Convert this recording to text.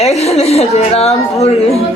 এখানে আছে রামপুর।